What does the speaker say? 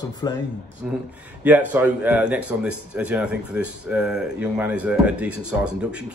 Some flames. Yeah, so next on this agenda, I think, for this young man is a decent sized induction.